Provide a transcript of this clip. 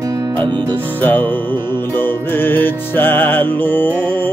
And the sound of its alone.